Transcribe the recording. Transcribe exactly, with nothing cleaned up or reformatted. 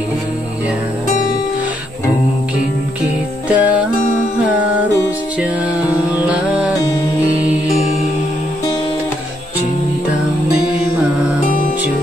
Mungkin kita harus jalani. Cinta memang.